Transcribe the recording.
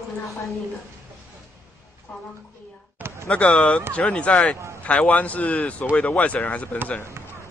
那个，请问你在台湾是所谓的外省人还是本省人？